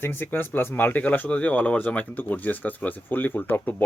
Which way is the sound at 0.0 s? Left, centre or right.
Left.